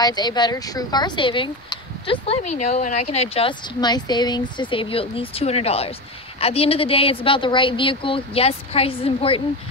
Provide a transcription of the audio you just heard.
A better TrueCar savings, just let me know and I can adjust my savings to save you at least $200. At the end of the day, it's about the right vehicle. Yes, price is important,